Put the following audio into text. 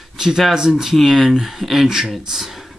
2010 entrance.